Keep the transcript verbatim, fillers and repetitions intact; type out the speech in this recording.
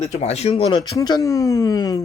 근데 좀 아쉬운 거는 충전.